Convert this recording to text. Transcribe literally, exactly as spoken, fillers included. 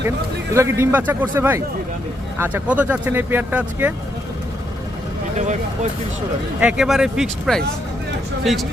এগুলো কি ডিম বাচ্চা করছে ভাই? আচ্ছা, কত চাচ্ছেন এই পেয়ারটা আজকে? এটা ভাই পঁয়ত্রিশশো টাকা। একেবারে fixed price, fixed.